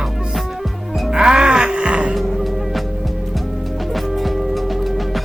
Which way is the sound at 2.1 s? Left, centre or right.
Centre.